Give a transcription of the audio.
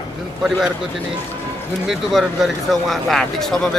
जुन परिवारको चाहिँ जुन मृत्युवरण गरेको छ उहाँहरूलाई हार्दिक समवेदना।